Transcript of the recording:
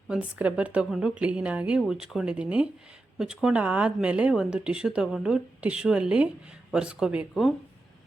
ಒಂದು ಸ್ಕ್ರಬ್ಬರ್ ತೊಗೊಂಡು ಕ್ಲೀನಾಗಿ ಉಜ್ಕೊಂಡಿದ್ದೀನಿ. ಉಜ್ಕೊಂಡು ಆದಮೇಲೆ ಒಂದು ಟಿಶ್ಯೂ ತೊಗೊಂಡು ಟಿಶ್ಯೂ ಅಲ್ಲಿ ಒರೆಸ್ಕೋಬೇಕು.